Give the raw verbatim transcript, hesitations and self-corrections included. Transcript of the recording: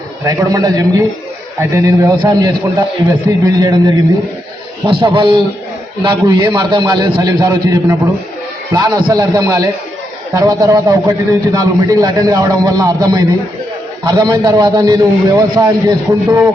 రాయికోడ్ మండల్ జిమ్గి. అయితే నేను వ్యవసాయం చేసుకుంటా ఈ వెస్టీజ్ బిల్డ్ చేయడం జరిగింది. First of all నాకు ఏం అర్థం కాలేదు. సలీం సార్ వచ్చి చెప్పినప్పుడు ప్లాన్ అస్సలు అర్థం కాలే. తర్వాత తర్వాత ఒకటి నుంచి నాలుగు మీటింగ్లు అటెండ్ కావడం వలన అర్థమైంది. అర్థమైన తర్వాత నేను వ్యవసాయం చేసుకుంటూ.